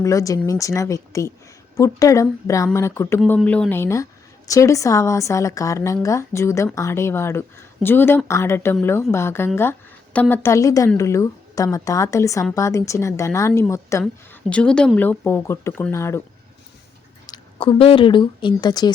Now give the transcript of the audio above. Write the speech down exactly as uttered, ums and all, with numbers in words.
లో జన్మించిన వ్యక్తి. పుట్టడం బ్రాహ్మణ కుటుంబంలోనైనా చెడు సావాసాల కారణంగా జూదం ఆడేవాడు. జూదం ఆడటంలో భాగంగా తమ తల్లిదండ్రులు, తమ తాతలు సంపాదించిన ధనాన్ని మొత్తం జూదంలో పోగొట్టుకున్నాడు. కుబేరుడు ఇంత.